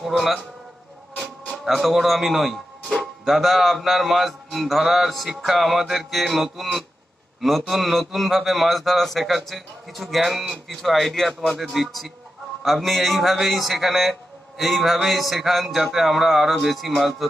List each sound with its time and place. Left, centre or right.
0.2 s speech: centre
1.6 s speech: centre